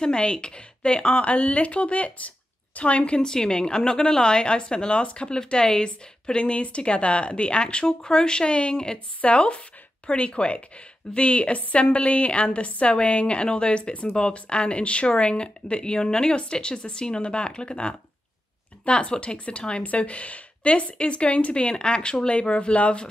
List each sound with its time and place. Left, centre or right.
0.0 s a woman's voice: left